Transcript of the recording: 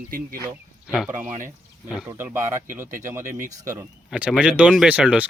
3 kilo याप्रमाणे, म्हणजे total 12 kilo त्याच्यामध्ये मिक्स करून. अच्छा, म्हणजे दोन बेसल डोस.